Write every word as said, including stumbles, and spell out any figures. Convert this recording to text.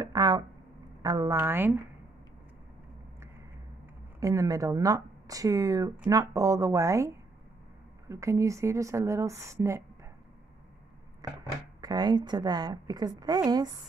Out a line in the middle, not too, not all the way. Can you see just a little snip? Okay, to there, because this